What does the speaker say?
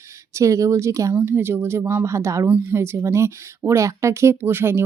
ছেলেকে বলছি কেমন হয়েছে? ও বলছে মা দারুণ হয়েছে। মানে ওর একটা খেয়ে পোষায়নি।